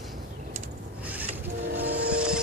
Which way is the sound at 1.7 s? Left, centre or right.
Right.